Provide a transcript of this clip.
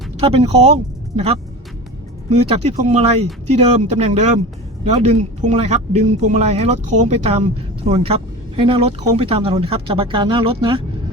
ถ้าเป็นโค้งนะครับ มือจับที่พวงมาลัยที่เดิมตำแหน่งเดิม แล้วดึงพวงมาลัยครับ ดึงพวงมาลัยให้รถโค้งไปตามถนนครับ ให้หน้ารถโค้งไปตามถนนครับจับอาการหน้ารถนะ